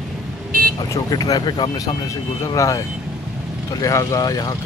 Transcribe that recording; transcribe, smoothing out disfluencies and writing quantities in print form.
अब चूँकि ट्रैफिक आमने सामने से गुजर रहा है तो लिहाजा यहाँ।